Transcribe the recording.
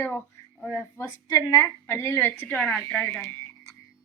First തന്നെ പള്ളിയിൽ വെച്ചിട്ട് വേണം അൾട്രാ ഇടാൻ.